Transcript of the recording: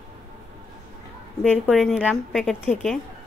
বের করে নিলাম প্যাকেট থেকে।